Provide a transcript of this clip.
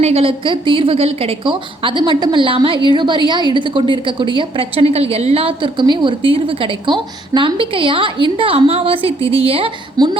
பிரச்சனைகளுக்கு தீர்வுகள் கிடைக்கும். அது மட்டும் இல்லாமல் இழுபறியாக இழுத்து கொண்டு இருக்கக்கூடிய பிரச்சனைகள் எல்லாத்திற்குமே ஒரு தீர்வு கிடைக்கும். நம்பிக்கையாக இந்த அமாவாசை திதியை.